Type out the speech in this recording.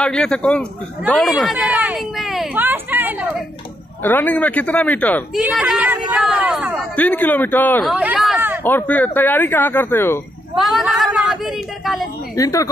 भाग लिए थे कौन दौड़ में? रनिंग में। रनिंग में कितना metre? 3000 metre. 3 kilometre. और फिर तैयारी कहाँ करते हो? बाबा नगर महावीर इंटर कॉलेज में। इंटर।